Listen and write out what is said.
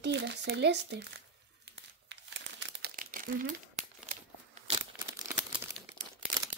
Celeste.